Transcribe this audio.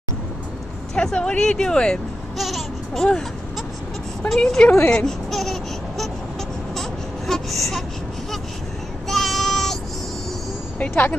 Tessa, what are you doing? What are you doing? Are you talking?